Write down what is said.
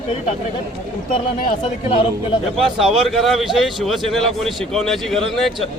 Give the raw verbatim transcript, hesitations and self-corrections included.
तरी ठाकरे गट उतरला नाही असा देखील आरोप केला. हे पहा, सावरकराविषयी शिवसेनेला कोणी शिकवण्याची गरज नाही.